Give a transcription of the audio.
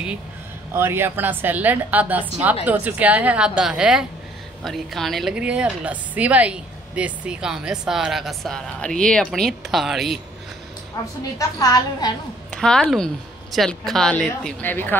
और ये अपना सैलड आधा समाप्त हो चुका है, आधा है। और ये खाने लग रही है यार लस्सी भाई, देसी काम है सारा का सारा। और ये अपनी थाली। अब सुनीता खा लो है ना? खा लूं, चल खा लेती हूँ मैं भी खा।